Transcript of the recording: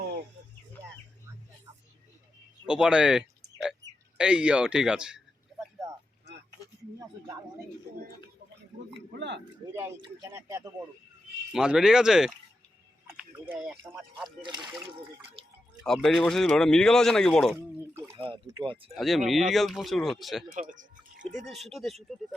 ওপারে। এই ঠিক আছে। মাছ বেরিয়ে গেছে, হাফ বেরিয়ে বসেছিল। ওটা মৃগেল আছে নাকি বড়? হ্যাঁ, দুটো আছে। আজকে মৃগেল প্রচুর হচ্ছে। সুতো দে, সুতো দে।